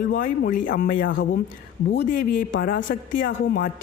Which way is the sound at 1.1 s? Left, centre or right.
Left.